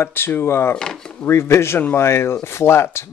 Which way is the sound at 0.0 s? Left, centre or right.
Left.